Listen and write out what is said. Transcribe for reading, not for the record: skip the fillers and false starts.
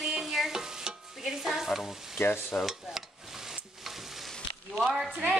In your spaghetti sauce? I don't guess so. You are today.